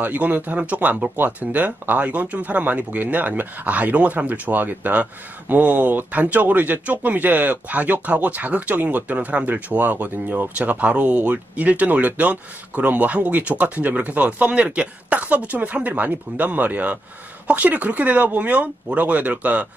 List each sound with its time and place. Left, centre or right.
0.0 s a man's voice: right